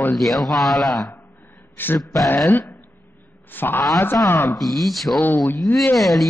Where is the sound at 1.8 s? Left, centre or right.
Left.